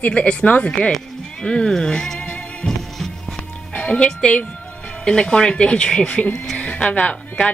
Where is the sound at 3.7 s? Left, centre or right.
Left.